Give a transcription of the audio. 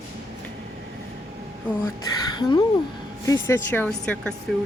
От. Ну, 1000 ось ця кастрюля.